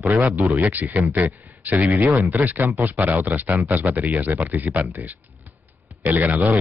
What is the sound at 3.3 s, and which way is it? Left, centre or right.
Speech, right.